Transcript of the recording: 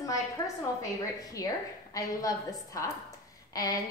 My personal favorite here. I love this top. And